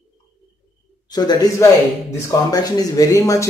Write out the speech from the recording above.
So that is why this compaction is very much